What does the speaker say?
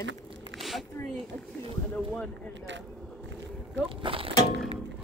A 3, a 2, and a 1, and a go.